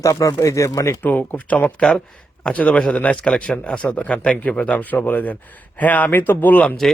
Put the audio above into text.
আপনার এই যে মানে একটু খুব চমৎকার আছে তো ভাইয়ের সাথে nice collection. Asad Khan, thank you, দাম সহ বলে দেন। হ্যাঁ, আমি তো বললাম যে।